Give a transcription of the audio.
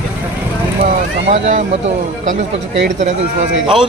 ನಿಮ್ಮ ಸಮಾಜ ಮತ್ತು ಕಾಂಗ್ರೆಸ್ ಪಕ್ಷ ಕೈ ಹಿಡಿತಾರೆ ಅಂತ ವಿಶ್ವಾಸ ಇದೆ. ಹೌದು.